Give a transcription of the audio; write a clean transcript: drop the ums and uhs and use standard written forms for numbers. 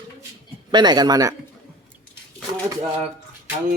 ไปไหนกันมาเนี่ย มาจากทาง